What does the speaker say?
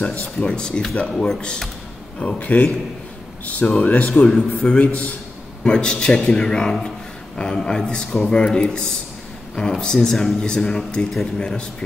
Metasploit if that works. Okay, so let's go look for it. Much checking around, I discovered it's since I'm using an updated Metasploit.